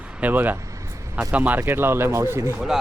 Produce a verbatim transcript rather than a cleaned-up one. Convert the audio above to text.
हे बघा, अख्खा मार्केट लावलाय मावशीने.